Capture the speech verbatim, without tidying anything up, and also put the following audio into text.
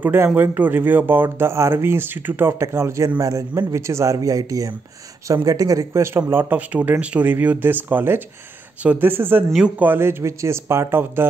Today I'm going to review about the R V Institute of Technology and Management, which is R V I T M. So I'm getting a request from a lot of students to review this college. So this is a new college which is part of the